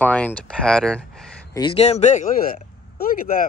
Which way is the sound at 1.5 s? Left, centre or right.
Centre.